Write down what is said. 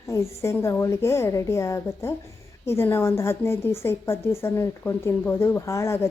ಇದು ಶೇಂಗಾ ಹೋಳಿಗೆ ರೆಡಿ ಆಗುತ್ತೆ. ಇದನ್ನು ಒಂದು 15 ದಿವಸ 20 ದಿವಸನೂ ಇಟ್ಕೊಂಡು ತಿನ್ಬೋದು, ಹಾಳಾಗೋದಿಲ್ಲ.